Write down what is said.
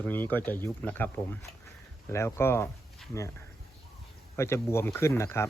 ตรงนี้ก็จะยุบนะครับผม แล้วก็เนี่ย ก็จะบวมขึ้นนะครับ